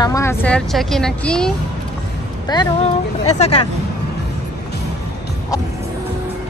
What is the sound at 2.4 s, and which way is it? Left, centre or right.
Speech, centre.